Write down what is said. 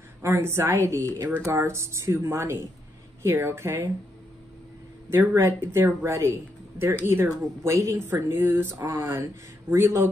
or anxiety in regards to money here, okay? They're ready. They're either waiting for news on relocation.